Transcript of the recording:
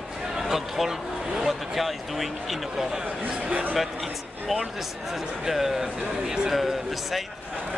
Control what the car is doing in the corner. But it's all the same.